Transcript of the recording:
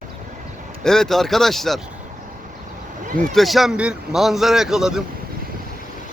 Evet arkadaşlar. Muhteşem bir manzara yakaladım.